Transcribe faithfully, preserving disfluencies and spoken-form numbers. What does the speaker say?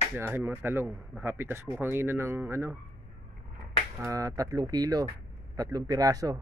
Yung aking mga talong. Nakapitas po kanina ng ano, uh, tatlong kilo, tatlong piraso.